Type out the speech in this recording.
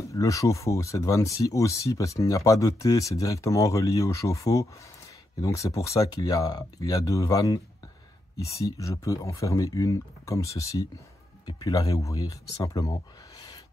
Le chauffe-eau, cette vanne-ci aussi, parce qu'il n'y a pas de T, c'est directement relié au chauffe-eau. Et donc c'est pour ça qu'il y a deux vannes. Ici, je peux en fermer une comme ceci et puis la réouvrir simplement.